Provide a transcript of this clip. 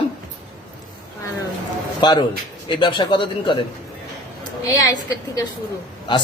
পারুল। এই ব্যবসা কতদিন করেন? এই আজকের থেকে শুরু।